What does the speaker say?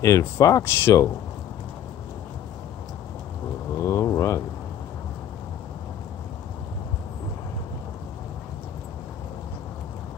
And Fox Show. All right.